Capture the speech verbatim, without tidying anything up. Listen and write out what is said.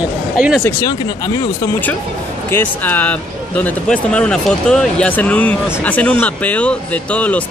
Hay una sección que a mí me gustó mucho, que es uh, donde te puedes tomar una foto y hacen un, hacen un mapeo de todos los